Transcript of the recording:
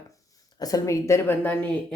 అసలు మీ ఇద్దరి బంధాన్ని.